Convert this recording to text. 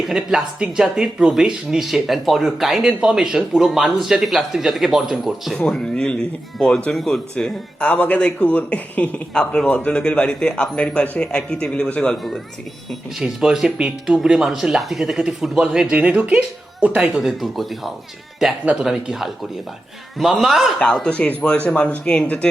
এখানে প্লাস্টিক জাতির প্রবেশ নিষেধ। And for your kind information, পুরো মানুষ জাতি প্লাস্টিক জাতিকে বর্জন করছে। ও রিয়েলি? বর্জন করছে? আমাকে দেখুন, আপনার ভদ্রলোকের বাড়িতে আপনারই পাশে একই টেবিলে বসে গল্প করছি। শেষ বয়সে পেট টুবড়ে মানুষের লাথি খেতে খেতে ফুটবল হয়ে ড্রেনে ঢুকিস, ওটাই তোদের দুর্গতি হওয়া উচিত। দেখ না তোর আমি কি হাল করি এবার। মাম্মা! তাও তো শেষ বয়সে মানুষকে এন্টারটেইন।